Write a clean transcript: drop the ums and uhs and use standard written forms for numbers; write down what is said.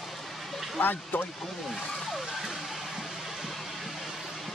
Ay, toy, ¿cómo?